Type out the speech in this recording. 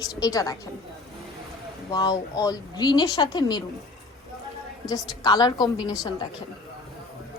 এটা দেখেন, wow, all গ্রিনের সাথে maroon, just colour combination দেখেন।